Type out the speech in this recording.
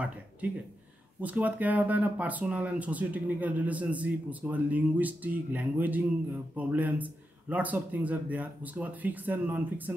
है, ठीक है। उसके बाद क्या होता है ना, personal and socio technical relationship, उसके बाद linguistic, languaging problems, lots of things are there. उसके बाद fiction, non fiction.